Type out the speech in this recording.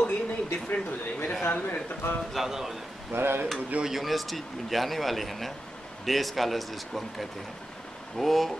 होगी नहीं, डिफरेंट हो जाएगी मेरे ख्याल में, इर्तिक़ा ज़्यादा हो जाए। बहरहाल जो यूनिवर्सिटी जाने वाले हैं ना, डे स्कॉलर्स जिसको हम कहते हैं, वो।